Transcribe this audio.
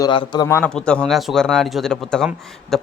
ஒரு அற்புதமான புத்தகங்க, சுகர்நாடி ஜோதிட புத்தகம். இந்த